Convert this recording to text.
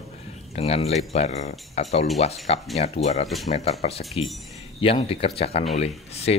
Dengan lebar atau luas kapnya 200 meter persegi yang dikerjakan oleh C.